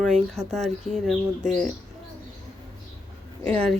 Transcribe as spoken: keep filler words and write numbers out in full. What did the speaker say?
Drawing খাতা আর কি, এর মধ্যে আর।